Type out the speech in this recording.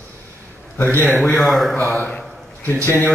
Again, we are continuing.